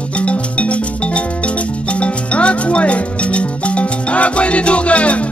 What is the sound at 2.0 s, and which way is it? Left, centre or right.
Music, left.